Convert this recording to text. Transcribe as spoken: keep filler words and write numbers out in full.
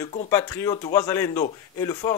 Compatriotes Wazalendo et le force.